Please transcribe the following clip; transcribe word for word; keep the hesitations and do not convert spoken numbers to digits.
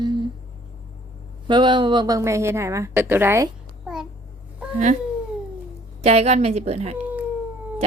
เบิ่งเบิ่งเบิ่งเบิ่งแม่เฮ็ดให้มาเปิดตัวใด เปิด ฮะใจก่อนแม่สิเปิดให้